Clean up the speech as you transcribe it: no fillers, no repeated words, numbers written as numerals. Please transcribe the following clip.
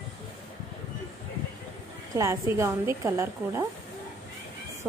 క్లాసీగా ఉంది కలర్ కూడా. సో.